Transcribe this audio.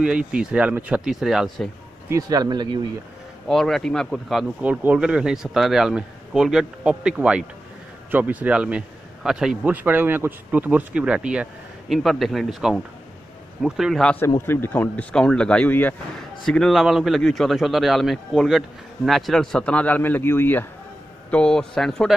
हुई है 30 रियाल में, 36 रियाल से 30 रियाल में लगी हुई है। और वैरायटी मैं आपको दिखा दूँ, कोलगेट देख लें 17 रियाल में, Colgate optic white 24 रियाल में। अच्छा, ये बुरश पड़े हुए हैं, कुछ टूथ बुरश की वैरायटी है, इन पर देख लें डिस्काउंट, मुख्तलिफ लिहाज से मुख्तलिफ डिस्काउंट लगाई हुई है। सिग्नल वालों की लगी हुई 14-14 रियाल में, कोलगेट नेचुरल 17 रियाल में लगी हुई है। तो सेंसोडाइन।